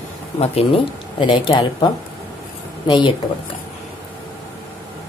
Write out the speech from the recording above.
നമുക്കിനി അതിലേക്ക് അല്പം നെയ്യിട്ട് കൊടുക്കാം.